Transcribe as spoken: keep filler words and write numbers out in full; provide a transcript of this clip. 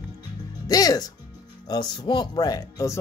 This, a swamp rat or